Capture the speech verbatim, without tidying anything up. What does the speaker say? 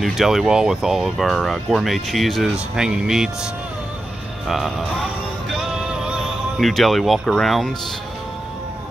New deli wall with all of our uh, gourmet cheeses, hanging meats, uh, new deli walk-arounds.